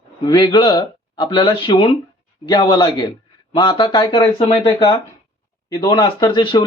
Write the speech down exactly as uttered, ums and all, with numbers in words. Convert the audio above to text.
वेगळं आपल्याला शिवून घ्यावं लागेल. मग आता काय करायचं माहिती आहे का? हे दोन अस्तरचे शिवले.